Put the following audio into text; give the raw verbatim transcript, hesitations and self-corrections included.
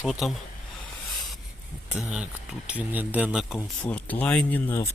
Що там? Так, тут він іде на комфорт лайні, на.